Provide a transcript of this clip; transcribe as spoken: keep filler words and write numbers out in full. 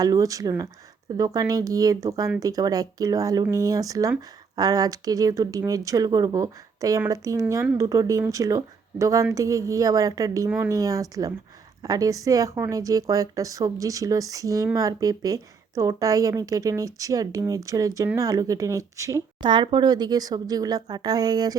আলুও ছিল না। তো দোকানে গিয়ে দোকান থেকে আবার এক কিলো আলু নিয়ে আসলাম। আর আজকে যেহেতু ডিমের ঝোল করব, তাই আমরা তিনজন, দুটো ডিম ছিল, দোকান থেকে গিয়ে আবার একটা ডিমও নিয়ে আসলাম। আর এসে এখন এই যে কয়েকটা সবজি ছিল, শিম আর পেঁপে, তো ওটাই আমি কেটে নিচ্ছি আর ডিমের ঝোলের জন্য আলু কেটে নিচ্ছি। তারপরে ওদিকে সবজিগুলো কাটা হয়ে গেছে।